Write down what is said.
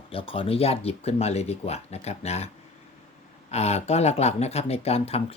เดี๋ยวขออนุญาตหยิบขึ้นมาเลยดีกว่านะครับนะ ก็หลักๆนะครับในการทำคลิป